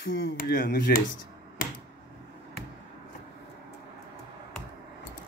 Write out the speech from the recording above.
Фу, бля, ну жесть.